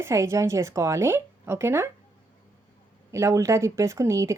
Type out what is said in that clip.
Side join చేసుకోవాలి. ఓకేనా? ఇలా ఉల్టా తిప్పేసుకుని నీట్గా.